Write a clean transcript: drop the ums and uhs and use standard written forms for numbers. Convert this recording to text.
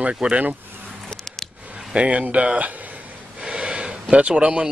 Liquid in them. And that's what I'm going